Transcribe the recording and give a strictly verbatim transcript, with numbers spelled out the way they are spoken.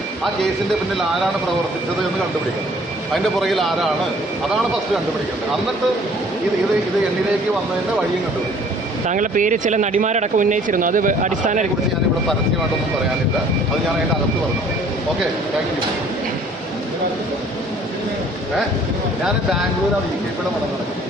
ആ കേസിന്റെ പിന്നിൽ ആരാണ് പ്രവർത്തിച്ചത് എന്ന് കണ്ടുപിടിക്കണം. അതിന്റെ പുറകിൽ ആരാണ്, അതാണ് ഫസ്റ്റ് കണ്ടുപിടിക്കേണ്ടത്. എന്നിട്ട് ഇത് ഇത് ഇത് എന്നിലേക്ക് വന്നതിന്റെ വഴിയും കണ്ടുപിടിക്കണം. താങ്കളുടെ പേര് ചില നടിമാരടക്കം ഉന്നയിച്ചിരുന്നു. അത് അടിസ്ഥാന കുറിച്ച് ഞാനിവിടെ പരസ്യമായിട്ടൊന്നും പറയാനില്ല. അത് ഞാൻ അതിന്റെ അകത്ത് പറഞ്ഞു. Okay, thank you. ഏ ഞാൻ ബാംഗ്ലൂർ ആ വി കെ പിയുടെ പടം നടക്കുന്നത്.